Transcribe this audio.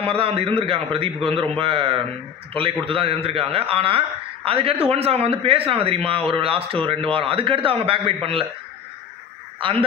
மாதிரி தான் வந்து இருந்திருக்காங்க. பிரதீப்புக்கு வந்து ரொம்ப தொல்லை கொடுத்து தான் இருந்திருக்காங்க. ஆனால் அதுக்கடுத்து ஒன்ஸ் அவங்க வந்து பேசுனாங்க தெரியுமா, ஒரு லாஸ்ட் ஒரு 2 வாரம், அதுக்கடுத்து அவங்க பேக் பைட் பண்ணல. அந்த